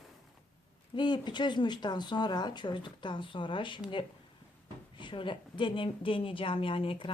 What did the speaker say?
Ve ipi çözdükten sonra şimdi şöyle deneyeceğim yani ekran.